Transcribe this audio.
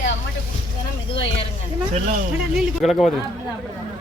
அம்மாட்ட கொடுத்துட்டு மெதுவா ஏறுங்க. கிழக்க பார்த்து.